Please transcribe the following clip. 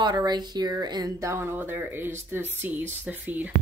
Water right here, and that one over there is the seeds, the feed.